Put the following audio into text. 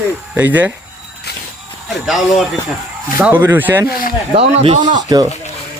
এই যে কবির হোসেন বিশিষ্ট।